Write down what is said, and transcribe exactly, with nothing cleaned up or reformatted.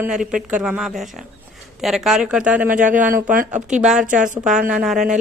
તેમને રિપીટ કરવામાં આવ્યા છે. ત્યારે કાર્યકર્તા તેમજ આગેવાનો પણ અબકી બાર ચારસો પારના નારાને.